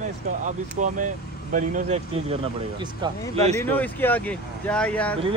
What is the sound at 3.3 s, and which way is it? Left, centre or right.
Speech, centre.